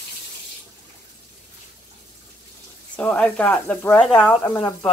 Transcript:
So I've got the bread out. I'm going to